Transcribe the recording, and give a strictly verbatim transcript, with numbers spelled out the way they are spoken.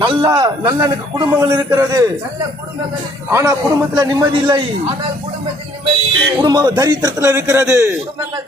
நல்ல நல்ல எனக்கு குடும்பங்கள் இருக்கிறது. நல்ல குடும்பங்கள். ஆனா குடும்பத்துல நிம்மதி இல்லை. ஆனால் குடும்பத்தில் நிம்மதி இல்லை. குடும்பம் தரித்திரத்துல இருக்கிறது. குடும்பங்கள்.